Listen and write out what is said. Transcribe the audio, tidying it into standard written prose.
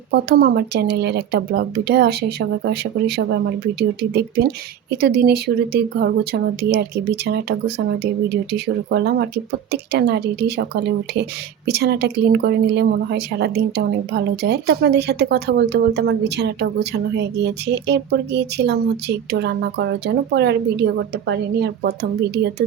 প্রথম আমার চ্যানেলের একটা ব্লগ ভিডিও। আশা করি সবাই আমার ভিডিওটি দেখবেন। এই তো দিনের শুরুতেই ঘর গোছানো দিয়ে আর কি বিছানাটা গোছানো দিয়ে ভিডিওটি শুরু করলাম। আর কি প্রত্যেকটা নারীরই সকালে উঠে বিছানাটা ক্লিন করে নিলে মনে হয় সারা দিনটা অনেক ভালো যায়। তো আপনাদের সাথে কথা বলতে বলতে আমার বিছানাটাও গোছানো হয়ে গিয়েছে। এরপর গিয়েছিলাম হচ্ছে একটু রান্না করার জন্য, পরে আর ভিডিও করতে পারিনি। আর প্রথম ভিডিও তো।